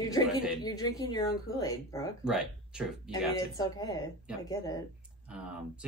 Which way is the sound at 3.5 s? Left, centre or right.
Centre.